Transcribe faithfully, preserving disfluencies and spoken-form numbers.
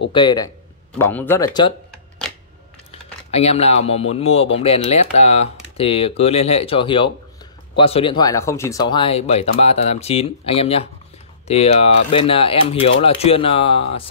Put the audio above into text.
Ok đấy, bóng rất là chất. Anh em nào mà muốn mua bóng đèn led à, thì cứ liên hệ cho Hiếu qua số điện thoại là không chín sáu hai bảy tám ba tám tám chín anh em nhá. Thì uh, bên uh, em Hiếu là chuyên uh,